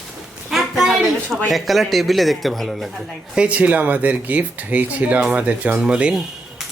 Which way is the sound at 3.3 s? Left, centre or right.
Right.